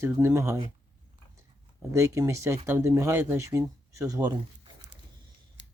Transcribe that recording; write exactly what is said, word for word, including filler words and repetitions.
Тут не мигає. А в деяких місцях, там, де мигає, значить, він все згорений.